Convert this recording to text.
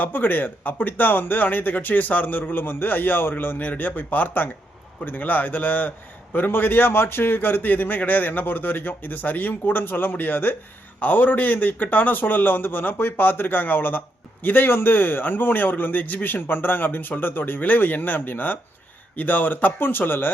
தப்பு கிடையாது. அப்படித்தான் வந்து அனைத்து கட்சியை சார்ந்தவர்களும் வந்து ஐயா அவர்களை வந்து நேரடியாக போய் பார்த்தாங்க. புரியுதுங்களா? இதில் பெரும்பகுதியாக மாற்று கருத்து எதுவுமே கிடையாது. என்னை பொறுத்த வரைக்கும் இது சரியும் கூடன்னு சொல்ல முடியாது. அவருடைய இந்த இக்கட்டான சூழலில் வந்து பார்த்தீங்கன்னா போய் பார்த்துருக்காங்க, அவ்வளோதான். இதை வந்து அன்புமணி அவர்கள் வந்து எக்ஸிபிஷன் பண்ணுறாங்க அப்படின்னு சொல்கிறதோடைய விளைவு என்ன அப்படின்னா, இதை அவர் தப்புன்னு சொல்லலை.